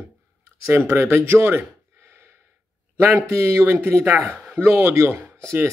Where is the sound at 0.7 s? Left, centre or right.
Right.